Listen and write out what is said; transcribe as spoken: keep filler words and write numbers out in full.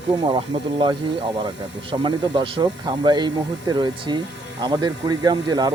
আলাইকুম রহমতুল্লাহি আবরাকাত। সম্মানিত দর্শক, আমরা এই মুহূর্তে রয়েছি আমাদের কুড়িগ্রাম জেলার।